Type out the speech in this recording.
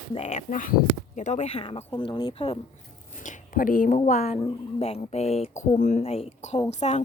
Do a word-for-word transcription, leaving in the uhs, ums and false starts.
แดดนะ เดี๋ยวต้องไปหามาคุมตรงนี้เพิ่ม พอดีเมื่อวานแบ่งไปคุมไอ้โครงสร้าง